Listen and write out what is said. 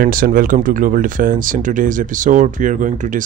Friends, and welcome to Global Defense. In today's episode, we are going to